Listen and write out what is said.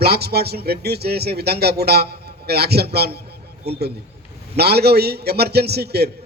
Black స్పాట్స్ను reduce చేసే విధంగా కూడా ఒక యాక్షన్ ప్లాన్ ఉంటుంది. నాలుగవ ఎమర్జెన్సీ కేర్.